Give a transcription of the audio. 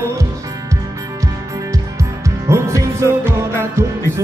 Und sind sogar der Tutti.